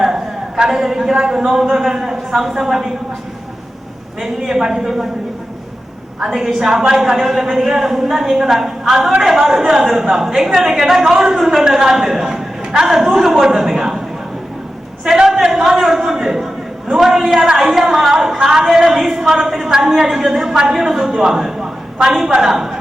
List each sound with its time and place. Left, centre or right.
0.6 s a woman's voice: centre
4.2 s a woman's voice: centre
6.3 s a woman's voice: centre
11.1 s a woman's voice: centre
15.0 s a sound: centre
15.4 s a woman's voice: centre